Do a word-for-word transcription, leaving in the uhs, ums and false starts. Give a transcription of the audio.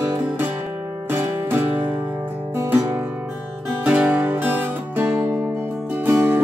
(no speech)